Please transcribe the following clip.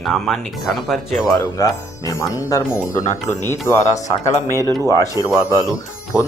నామాన్ని ఘనపరిచేవారుగా మేమందరము ఉండునట్లు నీ ద్వారా సకల మేలులు ఆశీర్వాదాలు.